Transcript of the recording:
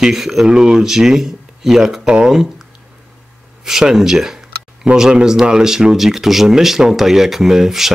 Takich ludzi jak on wszędzie. Możemy znaleźć ludzi, którzy myślą tak jak my wszędzie.